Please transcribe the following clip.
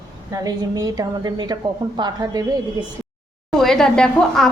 নাহলে এই যে মেয়েটা, আমাদের মেয়েটা কখন পাঠা দেবে। এদিকে ওয়েদার দেখো।